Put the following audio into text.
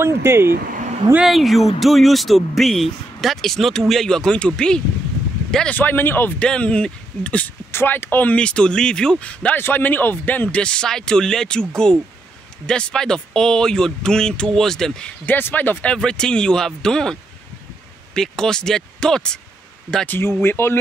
One day, where you do used to be, that is not where you are going to be. That is why many of them tried all means to leave you. That is why many of them decide to let you go. Despite of all you're doing towards them, despite of everything you have done, because they thought that you will always.